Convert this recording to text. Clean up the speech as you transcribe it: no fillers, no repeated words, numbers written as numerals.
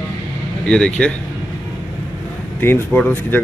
ये देखिए 3 सपोर्टर्स की जगह।